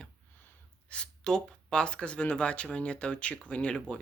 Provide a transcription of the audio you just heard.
Стоп, пастка звинувачування та очікування любові.